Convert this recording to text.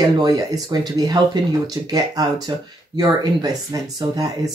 A lawyer is going to be helping you to get out your investment. So that is